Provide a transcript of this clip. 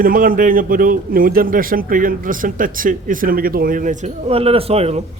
Cinema കണ്ടു കഴിഞ്ഞപ്പോൾ ഒരു new generation Priyadarsan touch ഈ സിനിമയ്ക്ക് തോന്നിയിരുന്നു വെച്ചാൽ നല്ല രസമായിരുന്നു.